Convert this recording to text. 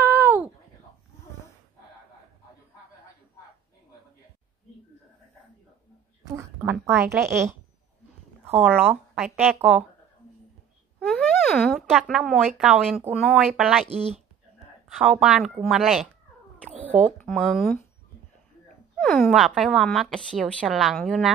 มันไปแล้วเอ ผ่อลอ ไปแต๊ก่อ ฮู้จักนักมวยเก่าอย่างกูน้อยปะละอี เข้าบ้านกูมาแหละ จะขบมึง ว่าไปว่ามาก็เสียวสันหลังอยู่นะ